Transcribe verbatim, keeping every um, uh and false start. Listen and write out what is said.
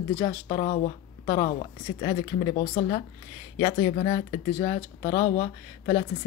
الدجاج طراوه طراوه، نسيت هذه الكلمة اللي بوصلها، يعطي يا بنات الدجاج طراوه، فلا تنسى.